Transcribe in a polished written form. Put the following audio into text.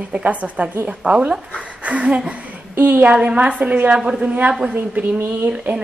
Este caso está aquí, es Paula. Y además se le dio la oportunidad, pues, de imprimir en